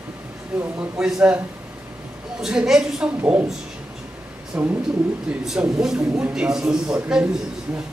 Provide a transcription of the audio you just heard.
É uma coisa. Os remédios são bons, gente. São muito úteis. São muito úteis e importantes. Crises, né?